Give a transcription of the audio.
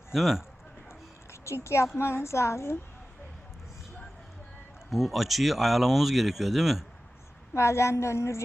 Değil mi? Küçük yapmanız lazım. Bu açıyı ayarlamamız gerekiyor, değil mi? Bazen döndüreceğiz.